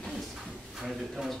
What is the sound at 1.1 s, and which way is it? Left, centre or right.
Speech, centre.